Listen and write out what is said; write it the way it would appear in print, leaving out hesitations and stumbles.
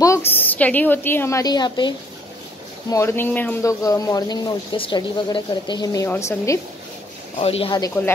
Books study होती है हमारी यहाँ पे। मॉर्निंग में हम लोग मॉर्निंग में उठ के स्टडी वगैरह करते हैं, मैं और संदीप। और यहाँ देखो।